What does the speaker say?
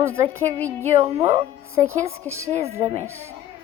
Havuzdaki videomu 8 kişi izlemiş.